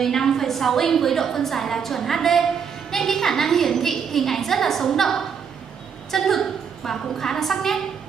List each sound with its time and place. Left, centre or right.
0.0 s a woman's voice: centre